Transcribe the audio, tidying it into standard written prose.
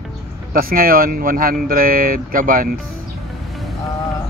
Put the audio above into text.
Tas ngayon, 100 kabans.